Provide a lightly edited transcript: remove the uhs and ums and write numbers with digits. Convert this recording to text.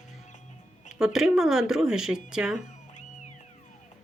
Отримала друге життя.